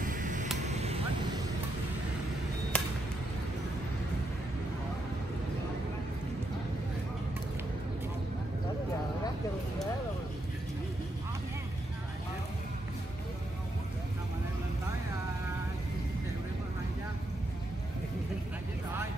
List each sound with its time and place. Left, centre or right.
0.0 s a sound: right
0.7 s vehicle: centre
2.7 s chop: centre